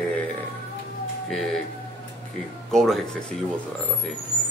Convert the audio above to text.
Que cobros excesivos o algo así.